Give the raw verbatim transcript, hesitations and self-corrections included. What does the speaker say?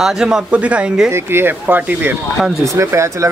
आज हम आपको दिखाएंगे एक ये है पार्टी वेयर, हाँ जी, इसमें पैच लगा।